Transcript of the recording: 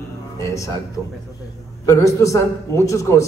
Exacto. Pero estos muchos conocían.